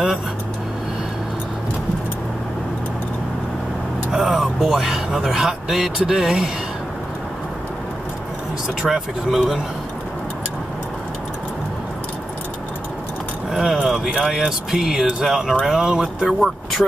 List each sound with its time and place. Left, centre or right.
4.1 s speech: centre
8.9 s speech: centre
13.5 s vehicle: centre
13.8 s speech: centre
16.3 s speech: centre